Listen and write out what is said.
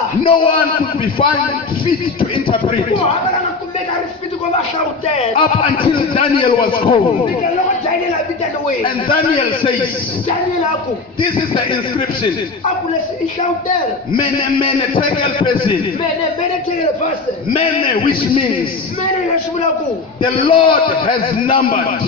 No one could be found fit to interpret Ku hava la nga kumeka a ri fit ku va hlavutela. Up until Daniel was called. Fika loko Daniel a vitaniwile. And Daniel says, Daniel a ku, "This is the inscription. A ku leswi i hlavutela. Mene, mene, tekel parsin. Mene mene tekele parsin. Mene, which means Mene leswi vula ku the Lord has numbered.